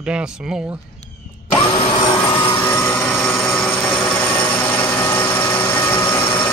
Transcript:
Down some more.